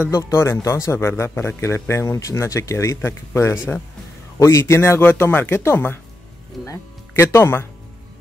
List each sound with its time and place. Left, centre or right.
0.1 s speech: left